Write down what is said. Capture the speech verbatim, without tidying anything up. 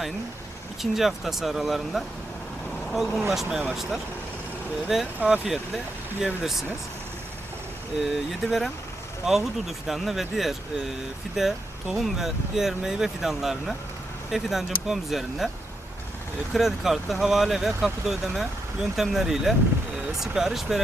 Ayının ikinci haftası aralarında olgunlaşmaya başlar ve afiyetle yiyebilirsiniz. Yediverem ahududu fidanını ve diğer fide, tohum ve diğer meyve fidanlarını e fidancı nokta com üzerinde kredi kartı, havale ve kapıda ödeme yöntemleriyle sipariş verebilirsiniz.